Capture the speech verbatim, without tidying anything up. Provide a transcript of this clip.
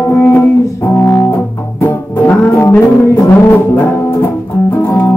My memories all black.